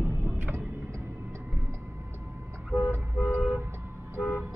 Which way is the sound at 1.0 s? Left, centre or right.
Right.